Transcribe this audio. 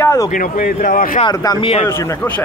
Que no puede trabajar también. ¿Puedo decir una cosa?